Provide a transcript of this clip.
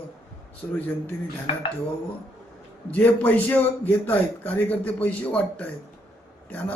सर्व जनतेने ध्यानात ठेवावं. जे पैसे घेत आहेत कार्यकर्ते, पैसे वाटत आहेत त्यांना.